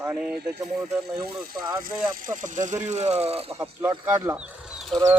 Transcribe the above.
आणि त्याच्यामुळे त्यांना एवढं आजही आत्ता सध्या जरी हा प्लॉट काढला तर.